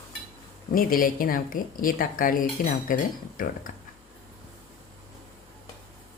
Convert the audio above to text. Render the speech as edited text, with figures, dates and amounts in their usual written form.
ഇനി ഇതിലേക്ക് നമുക്ക് ഈ തക്കാളിയിലേക്ക് നമുക്കിത് ഇട്ട് കൊടുക്കാം.